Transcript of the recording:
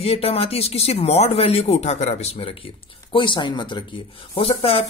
ये टर्म आती है, इसकी सिर्फ मॉड वैल्यू को उठाकर आप इसमें रखिए, कोई साइन मत रखिए। हो सकता है आप।